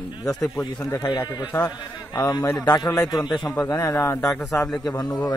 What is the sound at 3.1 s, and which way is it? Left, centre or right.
Speech, left.